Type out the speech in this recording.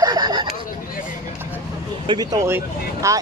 Uy, bitaw eh.